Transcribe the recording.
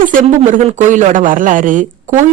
செம்பு முருகன் கோயிலோட வரலாறு, கோயில்.